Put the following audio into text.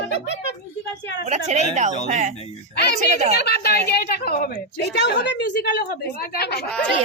ওটা ছেড়েই দাও, হ্যাঁ। এই ছেড়ে দাও। বাদ দাও, এই যে এটা খাওয়া হবে। এটাও হবে, মিউজিক্যালও হবে।